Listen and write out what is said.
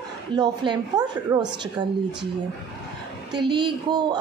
Low flame पर roast कर लीजिए। तिली को।